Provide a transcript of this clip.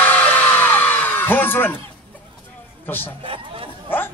Who is one? Krishna.